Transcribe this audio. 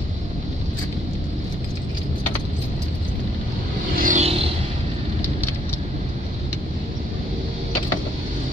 (no speech)